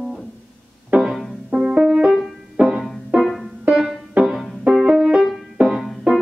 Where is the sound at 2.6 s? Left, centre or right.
Right.